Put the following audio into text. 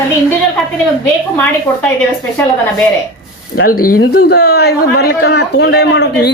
Individual ಖಾತೆ ನಿಮಗೆ ಬೇಕು ಮಾಡಿ ಕೊಡ್ತಾ ಇದ್ದೇವೆ ಸ್ಪೆಷಲ್ ಅದನ್ನ ಬೇರೆ. ಅಲ್ರಿ, ಇಂಥದ್ದು ಇದು ಬರ್ಲಿಕ್ಕ ನಾ ತೊಗೊಂಡು ಏನು ಮಾಡ್ಬೇಕು?